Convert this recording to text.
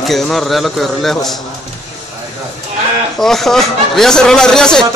Quedó no re loco, re lejos. Oh, ríase, Rola, ríase.